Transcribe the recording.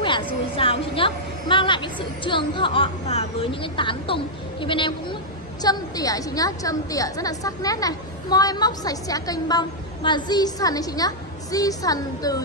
Khỏe dồi dào chị nhá, mang lại cái sự trường thọ. Và với những cái tán tùng thì bên em cũng châm tỉa chị nhá, châm tỉa rất là sắc nét này, moi móc sạch sẽ kênh bong và di sần này chị nhá, di sần từ.